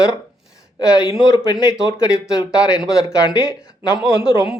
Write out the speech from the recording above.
இன்னொரு பெண்ணை தோற்கடித்து விட்டார் என்பதற்காண்டி நம்ம வந்து ரொம்ப.